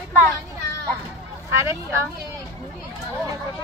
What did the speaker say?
잘했어.